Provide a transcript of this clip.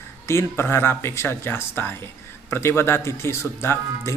3 प्रहरापेक्षा जास्त आहे. प्रतिपदा तिथीसुद्धा.